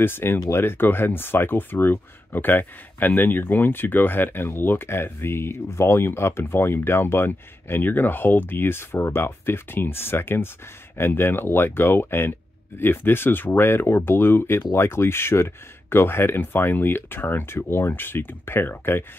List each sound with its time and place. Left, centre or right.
0.0 s speech: left